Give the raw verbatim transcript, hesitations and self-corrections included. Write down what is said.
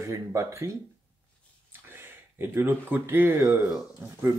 J'ai une batterie. Et de l'autre côté, euh, on peut